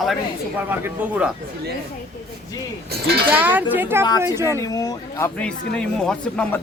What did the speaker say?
আলামিন super market, Bogura. যার যেটা প্রয়োজন। ইমো, আপনি স্ক্রিনে imo WhatsApp number.